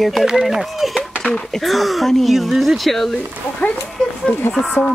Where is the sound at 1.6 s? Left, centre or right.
Centre.